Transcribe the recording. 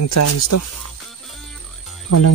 Times to. Walang